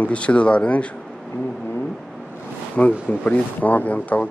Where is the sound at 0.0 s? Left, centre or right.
Centre.